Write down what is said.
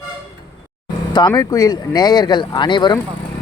தமிழ்குயில் நேயர்கள் அனைவரும்.